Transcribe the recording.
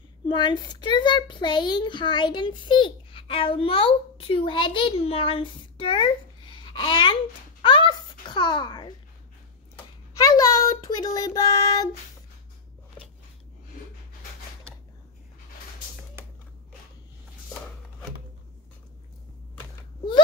Monsters are playing hide and seek. Elmo, two-headed monsters, and Oscar. Hello, Twiddlybugs.